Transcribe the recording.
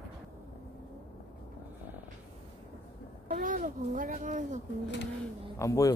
하루하루 번갈아 가면서 공부하는데. 안 보여.